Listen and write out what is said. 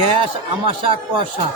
Gas, আমাশা, কষা।